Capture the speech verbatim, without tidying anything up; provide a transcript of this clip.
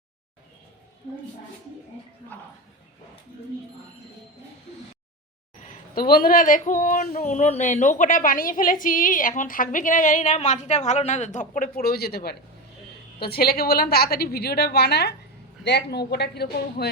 তো বন্ধুরা দেখুন, উনুন নৌকোটা বানিয়ে ফেলেছি, এখন থাকবে কিনা জানি না, মাটিটা ভালো না, ধপ করে পড়েও যেতে পারে। তো ছেলেকে বললাম তাড়াতাড়ি ভিডিওটা বানা, দেখ নৌকোটা কীরকম হয়ে।